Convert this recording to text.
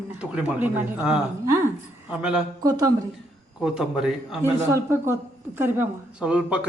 ತುಕಡಿ ಮಾಡ್ಕೊಂಡು. ಹಾಂ. ಆಮೇಲೆ? ಕೊತ್ತಂಬರಿ. ಕೊತ್ತಂಬರಿ. ಆಮೇಲೆ? ಸ್ವಲ್ಪ ಕರಿಬೇವು. ಸ್ವಲ್ಪ.